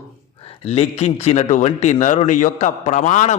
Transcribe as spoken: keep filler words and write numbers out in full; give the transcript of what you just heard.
లెక్కించినటువంటి నరుని యొక్క ప్రమాణం.